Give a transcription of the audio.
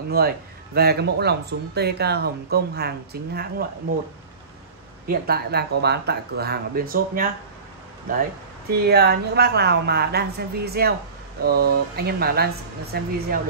Người về cái mẫu lòng súng TK Hồng Kông hàng chính hãng loại 1 hiện tại đang có bán tại cửa hàng ở bên shop nhá. Đấy, thì những bác nào mà đang xem video, anh em mà đang xem video.